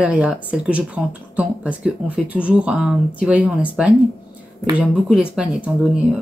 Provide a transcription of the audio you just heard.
Celle que je prends tout le temps parce qu'on fait toujours un petit voyage en Espagne. J'aime beaucoup l'Espagne étant donné.